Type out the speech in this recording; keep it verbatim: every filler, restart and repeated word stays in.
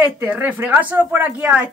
Este, refregárselo por aquí a